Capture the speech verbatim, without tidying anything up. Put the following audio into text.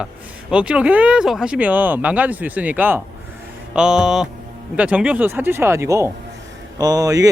억지로 계속 하시면 망가질 수 있으니까 어 일단 정비업소 찾으셔가지고 어 이게.